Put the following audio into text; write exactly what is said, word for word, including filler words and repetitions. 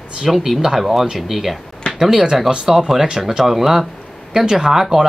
始終點都係會安全啲嘅。咁呢個就係個 store protection 嘅作用啦。跟住下一個啦。